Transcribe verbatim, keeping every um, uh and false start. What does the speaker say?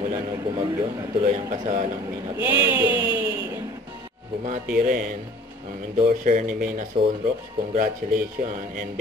Mula nung bumagyo, natuloy ang kasalang Maine at Arjo. Yay! Bumati rin ang endorser ni Maine na Zonrox, congratulations and.